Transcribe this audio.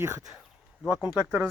Їхати. Два комплекти.